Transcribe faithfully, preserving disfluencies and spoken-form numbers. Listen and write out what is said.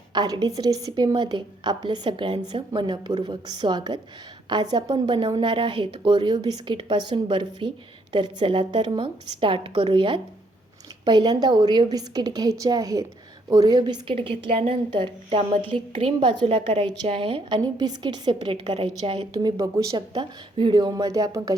RDs रेसिपीमध्ये आपलं सगळ्यांचं मनपूर्वक स्वागत. आज आपण बनवणार आहेत ओरिओ बिस्किटपासून बर्फी. तर चला तर मग स्टार्ट करूयात. पहिल्यांदा ओरिओ बिस्किट घ्यायचे आहेत. ओरिओ बिस्किट घेतल्यानंतर त्यामधली क्रीम बाजूला करायची आहे आणि बिस्किट सेपरेट करायचे आहे. तुम्ही बघू शकता व्हिडिओमध्ये आपण कशा.